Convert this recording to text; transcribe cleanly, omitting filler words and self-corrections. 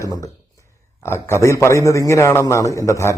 ആ കഥയിൽ പറയുന്നത് ഇങ്ങനെയാണെന്നാണ് എന്റെ ധാരണ.